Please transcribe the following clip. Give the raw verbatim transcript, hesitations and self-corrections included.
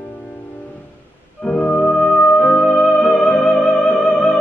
(no speech)